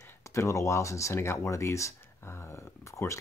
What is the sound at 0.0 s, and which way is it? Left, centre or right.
Speech, left.